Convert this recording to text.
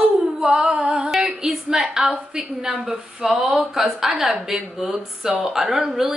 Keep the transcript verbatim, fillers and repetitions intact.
Wow. Here is my outfit number four, because I got big boobs, so I don't really